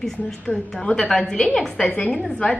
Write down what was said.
Написано, что это. Вот это отделение, кстати, они называют